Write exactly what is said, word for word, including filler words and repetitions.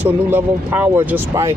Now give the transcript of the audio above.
To a new level of power just by.